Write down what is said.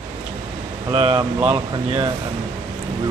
Hello, I'm Lionel Cronje, and we